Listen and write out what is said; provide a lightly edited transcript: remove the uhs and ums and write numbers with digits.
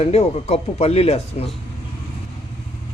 అండి, ఒక కప్పు పల్లీలు వేస్తున్నాను.